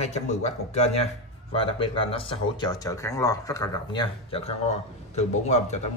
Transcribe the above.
210W một kênh nha. Và đặc biệt là nó sẽ hỗ trợ trở kháng loa rất là rộng nha, trở kháng loa từ 4 ohm cho tới.